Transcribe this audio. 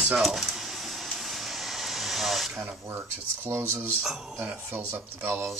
Itself, and how it kind of works. It closes, then it fills up the bellows.